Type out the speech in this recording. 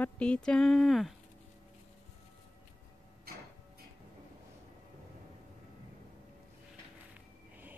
วัสดีจ้า